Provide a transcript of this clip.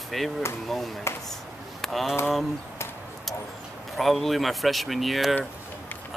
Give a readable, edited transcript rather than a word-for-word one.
Favorite moments? Probably my freshman year.